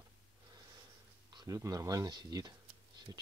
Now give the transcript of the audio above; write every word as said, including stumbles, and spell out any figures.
Абсолютно нормально сидит. Все.